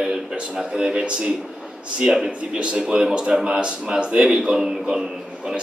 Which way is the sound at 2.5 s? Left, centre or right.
Right.